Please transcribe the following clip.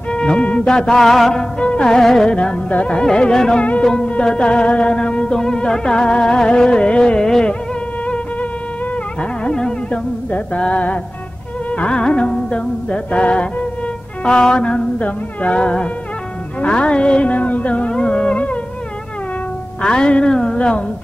நம் ததா ஆனந்த தயனம் தும் ததானம் தும் ததா ஆனந்தம் ததா ஆனந்தம் ததா ஆனந்தம் தா ஆனந்தம் ஆனந்தம்.